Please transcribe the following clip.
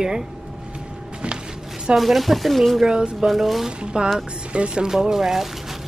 Here. So I'm going to put the Mean Girls bundle box in some bubble wrap.